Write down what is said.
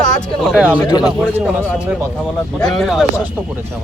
ওটাই আলোচনা হয়েছে, ওনার সঙ্গে কথা বলার পরে আশ্বস্ত করেছে।